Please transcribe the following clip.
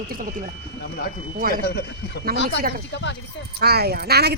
ಗೊತ್ತಿಲ್ಲ. ನಮ್ಮ ಮಿಕ್ಸಿಗೆ. ಅಯ್ಯ, ನಾನಾಗಿ.